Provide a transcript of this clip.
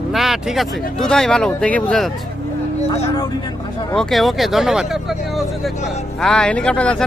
না ঠিক আছে, দুধ হয় ভালো দেখে বোঝা যাচ্ছে। ওকে ওকে, ধন্যবাদ। হ্যাঁ, হেলিকপ্টার যাচ্ছে।